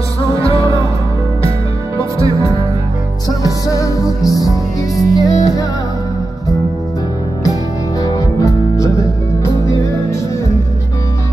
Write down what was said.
Drogą, bo w tym cały sens istnienia, żeby uwierzyć.